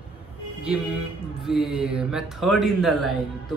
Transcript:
ये मैं third in the line. तो।